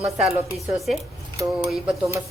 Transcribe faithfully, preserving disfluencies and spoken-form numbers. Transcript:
મસાલો પીસો છે, તો એ બધો મસાલો.